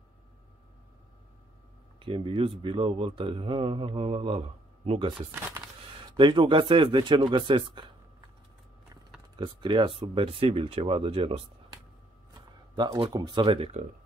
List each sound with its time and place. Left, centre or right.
2.0 s speech: right
6.1 s speech: right
9.4 s speech: centre